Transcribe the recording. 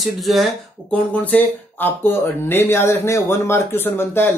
जो है कौन कौन से आपको नेम याद रखने हैं, 1 मार्क क्वेश्चन बनता है।